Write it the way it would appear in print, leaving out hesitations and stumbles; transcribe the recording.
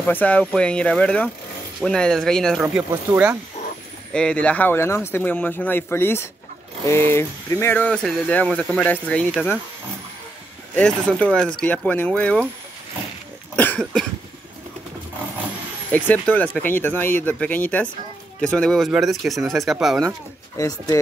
Pasado pueden ir a verlo. Una de las gallinas rompió postura de la jaula, ¿no? Estoy muy emocionado y feliz. Primero se le damos de comer a estas gallinitas, ¿no? Estas son todas las que ya ponen huevo. Excepto las pequeñitas, ¿no? Hay pequeñitas que son de huevos verdes que se nos ha escapado, ¿no?